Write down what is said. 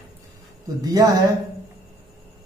तो दिया है।